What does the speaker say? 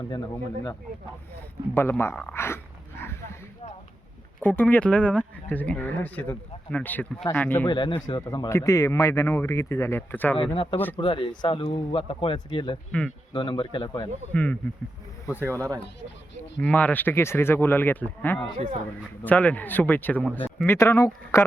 त्यांना हो म्हणून झालं. बलमा कुठून घेतलं दादा कसं काय? नडशीतून. नडशीतून. आणि नाशिकचा बैल आहे, नडशीत आता सांभाळायला. किती मैदान वगैरे किती झाले आता चालू? मैदान आता भरपूर झाले चालू. आता कोळ्याचं गेलं, 2 नंबर केला कोळ्याला. पुसेगावला राहील. महाराष्ट्र केसरीचा गुलाल घेतला हा? हा, केसरी गुलाल घेतला. चालेल, शुभेच्छा तुम्हाला मित्रांनो.